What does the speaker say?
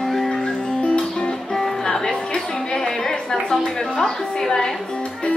Now this kissing behavior is not something we've taught the sea lions. It's